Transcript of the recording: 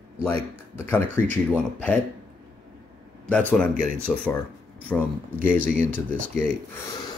Like the kind of creature you'd want to pet. That's what I'm getting so far from gazing into this gate.